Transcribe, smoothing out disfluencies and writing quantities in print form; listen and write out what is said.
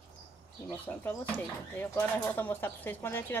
E mostrando pra vocês. Então agora nós voltamos a mostrar pra vocês quando ela estiver.